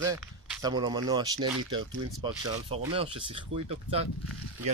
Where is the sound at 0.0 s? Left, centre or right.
Centre.